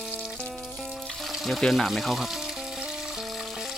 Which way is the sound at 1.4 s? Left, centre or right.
Centre.